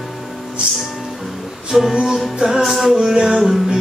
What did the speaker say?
走到了。